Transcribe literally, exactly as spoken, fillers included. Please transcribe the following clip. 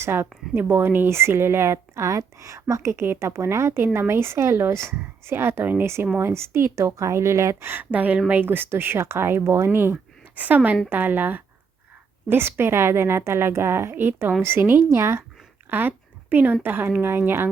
Ni Bonnie si Lilet at makikita po natin na may selos si Attorney Simmons dito kay Lilet dahil may gusto siya kay Bonnie. Samantala, desperada na talaga itong si Ninya at pinuntahan nga niya ang